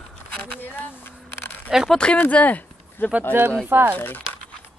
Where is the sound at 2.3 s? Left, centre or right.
Left.